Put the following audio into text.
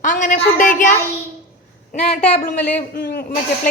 അങ്ങനെ ഫുഡ് കഴിക്കാം. ഞാൻ ടേബിളുമ്മല് മറ്റേ.